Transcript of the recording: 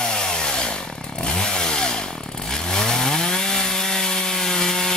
(no speech)